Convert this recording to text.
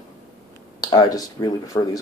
I just really prefer these.